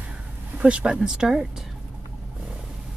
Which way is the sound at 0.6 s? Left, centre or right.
Centre.